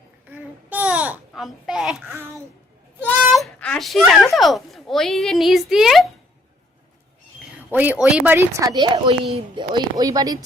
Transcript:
আমপে। আরশি জানো তো, ওই যে নিচ দিয়ে ওই বাড়ির ছাদে, ওই ওই ওই বাড়ির।